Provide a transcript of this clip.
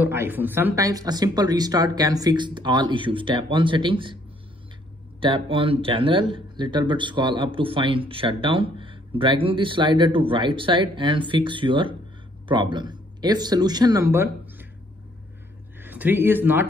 iPhone. Sometimes a simple restart can fix all issues. Tap on settings, tap on general, little bit scroll up to find shutdown, dragging the slider to right side and fix your problem. If solution number 3 is not